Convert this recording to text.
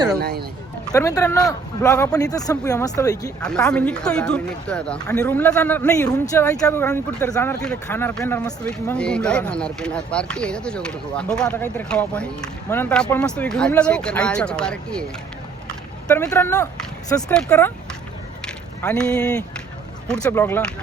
नाही नाही. तर मित्रांनो, ब्लॉग आपण इथंच संपूया मस्तपैकी. आता आम्ही निघतो इथून. आम्ही निघतोय आता. आणि रूमला जाणार नाही, रूमच्या जायच्या अगोदर आम्ही कुठेतरी जाणार, तिथे खाणार पिणार मस्तपैकी, मग रूमला हे काय जाणार. खाणार पिणार? पार्टी आहे का तुझ्याकडे? बघू आता काहीतरी खाऊ आपण, मग नंतर आपण मस्तपैकी रूमला जाऊ. आईच्या गावात. पार्टी आहे. तर मित्रांनो, सबस्क्राईब करा आणि पुढच्या ब्लॉगला.